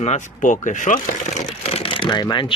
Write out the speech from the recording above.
У нас поки що найменше.